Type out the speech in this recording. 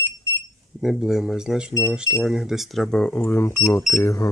Не блимає, значить, в налаштуваннях десь треба увімкнути його.